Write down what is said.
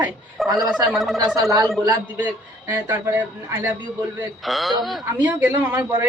ভালোবাসার মানুষরা সব লাল গোলাপ দিবে, তারপরে I love you বলবে। তো আমিও গেলাম আমার বরের।